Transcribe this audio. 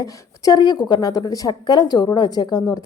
ചെറിയ കുക്കറിനകത്തോട്ടൊരു ശക്കലം ചോറൂടെ വെച്ചേക്കാമെന്ന് ഓർത്ത്.